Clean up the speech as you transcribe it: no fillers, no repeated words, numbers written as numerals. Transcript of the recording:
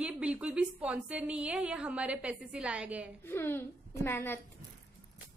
ये बिल्कुल भी स्पॉन्सर नहीं है, ये हमारे पैसे से लाया गया है। मेहनत।